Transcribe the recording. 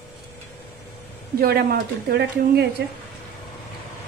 जेवढ्या मावतील तेवढ्या ठेवून घ्यायच्या.